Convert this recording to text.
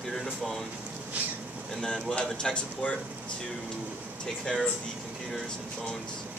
Computer and a phone, and then we'll have a tech support to take care of the computers and phones.